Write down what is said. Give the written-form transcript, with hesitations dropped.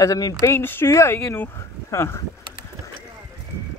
Altså, mine ben syrer ikke endnu.